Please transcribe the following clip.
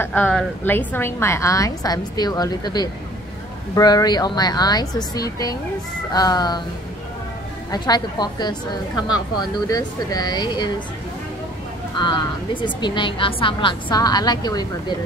Lasering my eyes. I'm still a little bit blurry on my eyes to see things. I try to focus and come out for noodles today. This is Penang Assam Laksa. I like it with a bit of